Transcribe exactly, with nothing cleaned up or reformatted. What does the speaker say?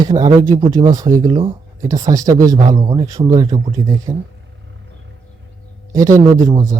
দেখেন আরো একটি পুঁটি মাছ হয়ে গেল। এটা সাইজটা বেশ ভালো, অনেক সুন্দর একটা পুঁটি দেখেন। এটাই নদীর মজা।